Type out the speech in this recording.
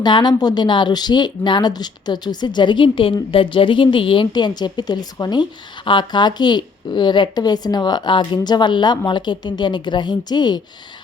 జ్ఞానం పొందిన ఆ ఋషి జ్ఞాన దృష్టితో చూసి జరిగింది ఏంటి అని చెప్పి తెలుసుకొని ఆ కాకి రెట్ట వేసిన ఆ గింజ వల్ల మొలకెత్తింది అని గ్రహించి.